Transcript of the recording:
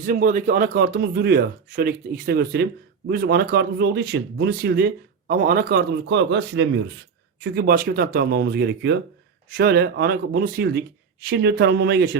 Bizim buradaki anakartımız duruyor. Şöyle X'te göstereyim. Bu bizim anakartımız olduğu için bunu sildi. Ama anakartımızı kolay kolay silemiyoruz. Çünkü başka bir tane tanımlamamız gerekiyor. Şöyle bunu sildik. Şimdi tanımlamaya geçelim.